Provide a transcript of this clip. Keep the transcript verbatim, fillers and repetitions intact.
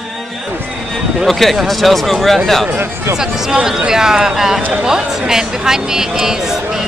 Okay, could you tell us where we're at now? So at this moment we are at the port, and behind me is the